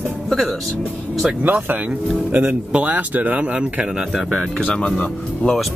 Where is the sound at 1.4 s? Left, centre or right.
Right; by 4.3 s centre.